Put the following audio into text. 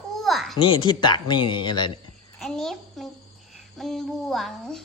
คั่ว นี่ที่ตักนี่อะไรเนี่ย อันนี้มันบ่วง